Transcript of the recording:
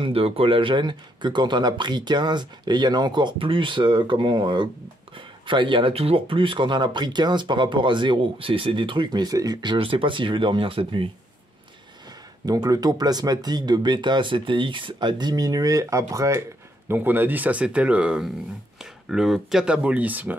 De collagène que quand on a pris 15, et il y en a encore plus, enfin, il y en a toujours plus quand on a pris 15 par rapport à 0. C'est des trucs, mais je ne sais pas si je vais dormir cette nuit. Donc le taux plasmatique de bêta-CTX a diminué après. Donc on a dit ça c'était le catabolisme.